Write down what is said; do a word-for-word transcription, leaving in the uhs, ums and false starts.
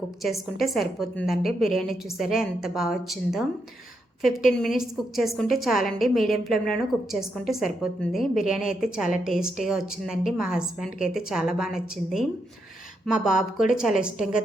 Cook చేసుకుంటే సరిపోతుందండి. బిర్యానీ చూసారా ఎంత బాగా వచ్చిందో. Fifteen minutes cook చేసుకుంటే చాలండి. మీడియం ఫ్లేమ్లోనూ కుక్ చేసుకుంటే సరిపోతుంది. బిర్యానీ అయితే చాలా టేస్టీగా వచ్చిందండి. మా హస్బెండ్కి అయితే చాలా బాగా నచ్చింది. మా బాబు కూడా చాలా ఇష్టంగా.